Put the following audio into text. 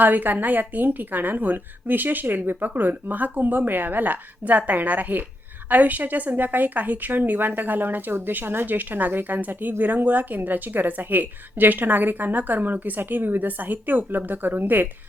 भाविकांना या तीन ठिकाणांहून विशेष रेल्वे पकडून महाकुंभ मेळाव्याला जाता येणार आहे. आयुष्याच्या संध्याकाळी काही क्षण निवांत घालवण्याच्या उद्देशानं ज्येष्ठ नागरिकांसाठी विरंगुळा केंद्राची गरज आहे. ज्येष्ठ नागरिकांना करमणुकीसाठी विविध साहित्य उपलब्ध करून देत.